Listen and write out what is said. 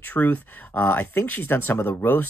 Truth. I think she's done some of the roast.